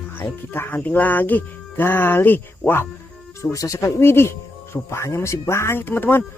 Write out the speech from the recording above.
Ayo kita hunting lagi. Gali. Wah, susah sekali. Widih, rupanya masih banyak teman-teman.